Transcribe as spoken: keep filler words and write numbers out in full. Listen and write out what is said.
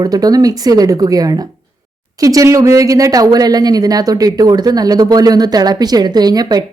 കൊടുത്തിട്ടൊന്ന് mix ചെയ്തെടുക്കുകയാണ്. കിച്ചണിൽ ഉപയോഗിക്കുന്ന ടവലെല്ലാം ഞാൻ ഇതിനകത്തോട്ട് ഇട്ട് കൊടുത്ത് നല്ലതുപോലെ ഒന്ന് തിളപ്പിച്ചെടുത്ത് കഴിഞ്ഞാൽ പെട്ടെന്ന്.